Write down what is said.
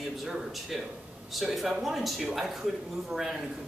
The observer too. So if I wanted to, I could move around in a